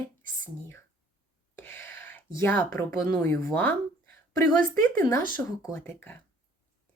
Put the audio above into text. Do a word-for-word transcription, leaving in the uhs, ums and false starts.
Сніг. Я пропоную вам пригостити нашого котика.